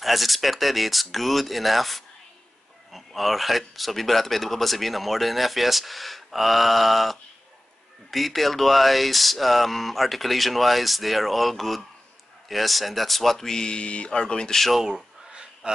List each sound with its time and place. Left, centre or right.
0.0 s speech: centre
14.6 s speech: centre
14.9 s a sound: centre